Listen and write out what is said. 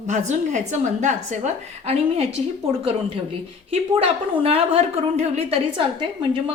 भाजून घ्यायचं मंद आचेवर आणि मी ह्याची ही पूड करून ठेवली. ही पूड आपण उन्हाळाभर करून ठेवली तरी चालते, म्हणजे मग.